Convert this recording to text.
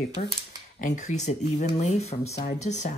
Paper and crease it evenly from side to side.